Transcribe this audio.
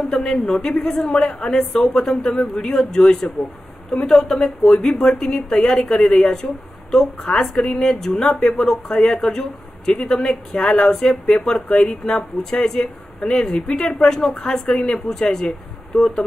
તમને નોટિફિકેશન મળે અને સૌપ્રથમ તમે વિડીયો જોઈ શકો. તો મિત્રો, તમે કોઈ બી ભરતીની તૈયારી કરી રહ્યા છો તો ખાસ કરીને જૂના પેપરો તૈયાર કરજો, જેથી તમને ખ્યાલ આવશે પેપર કઈ રીતના પૂછાય છે અને રિપીટેડ પ્રશ્નો ખાસ કરીને પૂછાય છે. તો તમે